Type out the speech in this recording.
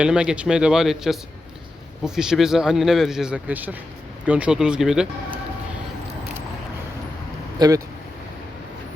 Elime geçmeye devam edeceğiz. Bu fişi bize annene vereceğiz arkadaşlar. Görmüş olduğunuz gibi de. Evet.